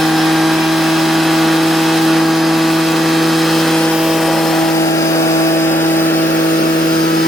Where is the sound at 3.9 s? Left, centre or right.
Centre.